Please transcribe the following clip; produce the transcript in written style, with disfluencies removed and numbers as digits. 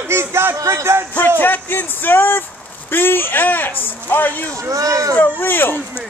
He's got credentials. Protect and serve? BS. Are you for real?